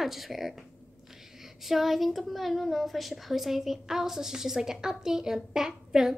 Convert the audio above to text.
Just weird. So I think, I don't know if I should post anything else. This is just like an update and a background.